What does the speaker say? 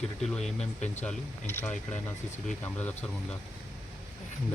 సెక్యూరిటీలో ఏమేమి పెంచాలి, ఇంకా ఎక్కడైనా సీసీటీవీ కెమెరాస్ అవసరం ఉందా?